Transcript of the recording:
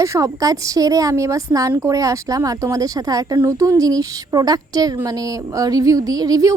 সব কাজ সেরে আমি এবার স্নান করে আসলাম। আর তোমাদের সাথে আর একটা নতুন জিনিস প্রোডাক্টের মানে রিভিউ দিই। রিভিউ।